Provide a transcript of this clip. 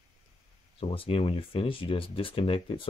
So once again, when you're finished, you just disconnect it. So